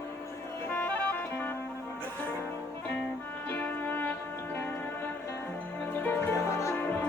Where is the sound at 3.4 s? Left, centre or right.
Left.